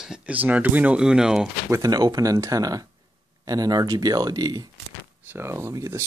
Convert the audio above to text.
Is an Arduino Uno with an OpenAntenna and an RGB LED. So let me get this